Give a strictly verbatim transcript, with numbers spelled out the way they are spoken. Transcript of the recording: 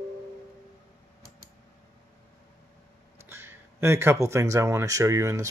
And a couple things I want to show you in this.